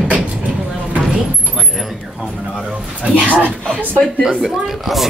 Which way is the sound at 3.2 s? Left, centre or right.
Centre.